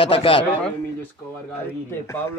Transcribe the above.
Atacar. Pablo Emilio Escobar Gaviria. Pablo.